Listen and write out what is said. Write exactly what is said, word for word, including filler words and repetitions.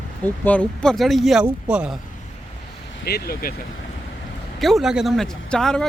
ઉપર ઉપર ચડી ગયા ઉપર. એ જ લોકેશન. કેવું લાગે તમને ચાર વાગે?